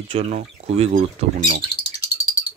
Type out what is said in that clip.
জন্য খুবই গুরুত্বপূর্ণ।